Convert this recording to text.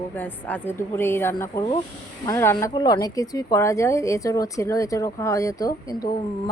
ব্যাস, আজকে দুপুরে এই রান্না করব। মানে রান্না করলে অনেক কিছুই করা যায়, এঁচোড়ও ছিল, এঁচোড়ও খাওয়া যেত, কিন্তু।